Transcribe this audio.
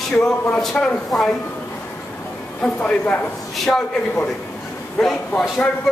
Sure, when I turn away, don't fuck about. Show everybody. Ready? Right, show everybody.